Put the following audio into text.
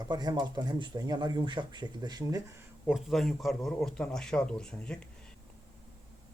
Yapar. Hem alttan hem üstten yanar yumuşak bir şekilde. Şimdi ortadan yukarı doğru, ortadan aşağı doğru sönecek.